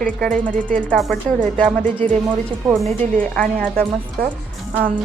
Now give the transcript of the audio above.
इकडे कढईमध्ये तेल तापत ठेवलं आहे, त्यामध्ये जिरे मोहरीची फोडणी दिली आणि आता मस्त.